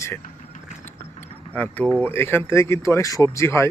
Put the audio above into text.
তো এখান থেকে কিন্তু অনেক সবজি হয়।